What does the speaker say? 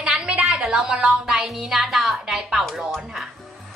นั้นไม่ได้เดี๋ยวเรามาลองไดนี้นะไดเป่าร้อนค่ะ